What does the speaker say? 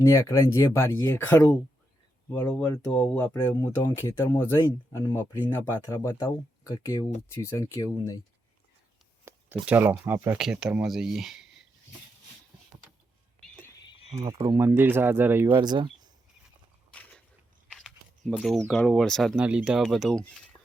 નેકળે જે ભારીએ ખરું, બરોબર. તો આવું આપણે હું તો ખેતરમાં જઈને અને મગફળીના પાથરા બતાવું કે કેવું થયું છે ને કેવું નહીં. તો ચલો આપણે ખેતરમાં જઈએ. આપણું મંદિર છે, આજે રવિવાર છે. બધું ઉગાડો વરસાદના લીધે બધું.